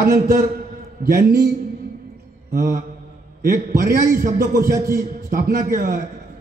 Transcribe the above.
त्यानंतर ज्यांनी एक पर्यायी शब्दकोशाची स्थापना.